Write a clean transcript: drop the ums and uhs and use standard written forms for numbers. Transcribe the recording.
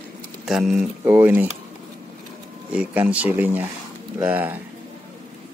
Dan oh ini ikan silinya lah.